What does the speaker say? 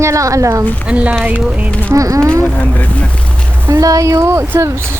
Niya lang alam. Ang layo eh, no? 100 na. Ang layo. Sa